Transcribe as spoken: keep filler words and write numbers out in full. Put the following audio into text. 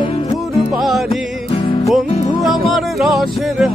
বন্ধুর বাড়ি, বন্ধু আমার রসের।